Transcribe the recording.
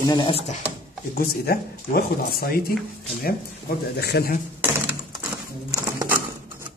ان أنا افتح الجزء ده واخد عصايتي، تمام، وابدا ادخلها.